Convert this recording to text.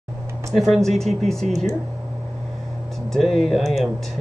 Hey friends, ETPC here. Today I am